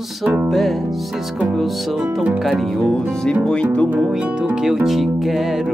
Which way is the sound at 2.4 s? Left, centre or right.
Centre.